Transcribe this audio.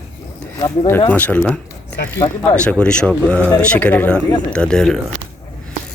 যাক, মাশাআল্লাহ, আশা করি সব শিকারীরা তাদের।